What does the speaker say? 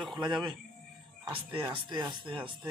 খোলা যাবে আস্তে আস্তে আস্তে আস্তে।